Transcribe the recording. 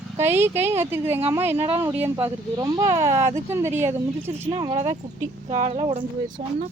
கை கை கத்திருக்குது. எங்கள் அம்மா என்னடான்னு ஒடியான்னு பார்த்துருக்குது. ரொம்ப அதுக்கும் தெரியாது. முதிச்சிருச்சுன்னா அவ்வளோதான், குட்டி காலெல்லாம் உடஞ்சி போயிடுச்சு. சொன்னால்.